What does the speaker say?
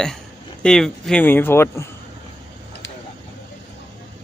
ที่พี่หมีโพสต์